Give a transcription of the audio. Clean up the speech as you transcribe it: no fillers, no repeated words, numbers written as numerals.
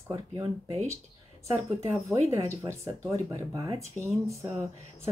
Scorpion, Pești, s-ar putea voi, dragi vărsători bărbați, fiind să